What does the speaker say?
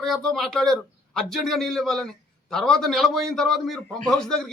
గారితో మాట్లాడారు అర్జెంట్గా నీళ్ళు ఇవ్వాలని. తర్వాత నెలపోయిన తర్వాత మీరు పంప్ హౌస్ దగ్గరికి.